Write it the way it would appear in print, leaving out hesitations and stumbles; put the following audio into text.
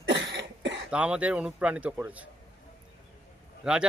তা আমাদের অনুপ্রাণিত করেছে। রাজা।